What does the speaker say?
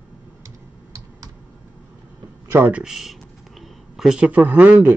Chargers. Christopher Herndon.